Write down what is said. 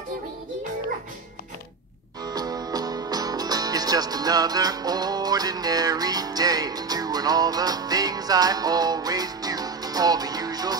It's just another ordinary day, doing all the things I always do, all the usual.